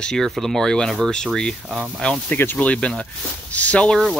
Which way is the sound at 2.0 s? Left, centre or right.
Left.